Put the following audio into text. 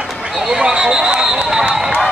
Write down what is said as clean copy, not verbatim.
Over.